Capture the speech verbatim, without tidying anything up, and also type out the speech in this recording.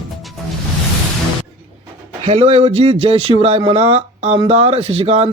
हॅलोऐवजी जय शिवराय म्हणा, आमदार शशिकांत.